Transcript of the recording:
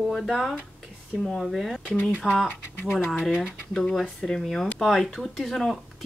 Coda che si muove, che mi fa volare, dovevo essere mio. Poi tutti sono.